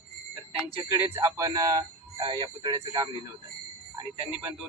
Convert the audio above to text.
तर त्यांच्याकडेच आपण या पुतळ्याचं काम दिलं होतं आणि त्यांनी पण दोन.